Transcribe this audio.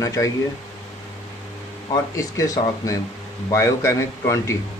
चाहिए। और इसके साथ में बायोकेमिक 20।